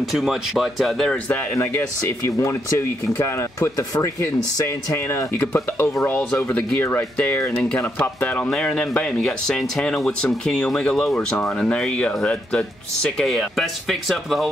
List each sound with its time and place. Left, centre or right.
0.0 s speech: centre
1.0 s speech: centre
1.5 s speech: left; by 13.3 s centre
13.3 s speech: centre